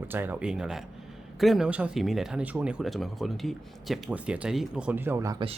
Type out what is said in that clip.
หัวใจเราเองนั่นแหละ ก็เรียกนะว่าชาวสีมีนหลายท่านในช่วงนี้คุณอาจจะเหมือนคนหนึ่งที่เจ็บปวดเสียใจที่คนที่เรารักและ